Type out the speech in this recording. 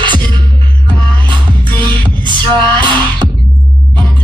To right this right.